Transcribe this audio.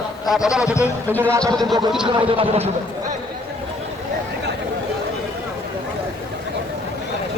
প্রধান অতিথি ইঞ্জিনিয়ার আশাবুদ্দিন বকুল কিছুক্ষণের মধ্যে মাঠে বসবে।